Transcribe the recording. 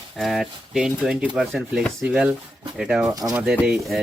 10-20% flexible. এটা আমাদের এই।